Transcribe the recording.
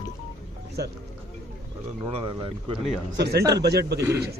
Sir. ಎಲ್ಲ ನೋಡೋಣ, ಎಲ್ಲ enquiry. Sir, central budget ಬಗ್ಗೆ ನಿರೀಕ್ಷೆ.